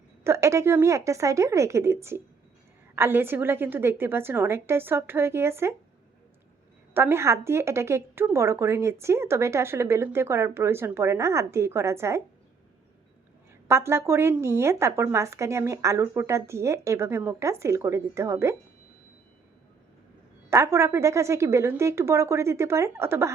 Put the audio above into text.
তো এটাকেও আমি একটা সাইডে রেখে দিচ্ছি। আর লেচিগুলো কিন্তু দেখতে পাচ্ছেন অনেকটাই সফট হয়ে গিয়েছে। তো আমি হাত দিয়ে এটাকে একটু বড় করে নিচ্ছি, তবে এটা আসলে বেলুন দিয়ে করার প্রয়োজন পড়ে না, হাত দিয়েই করা যায়। পাতলা করে নিয়ে তারপর মাঝখানে আমি আলুর পোটা দিয়ে এভাবে মুখটা সিল করে দিতে হবে। তারপর আপনি দেখা যায় কি বেলুন দিয়ে একটু বড় করে দিতে পারেন অথবা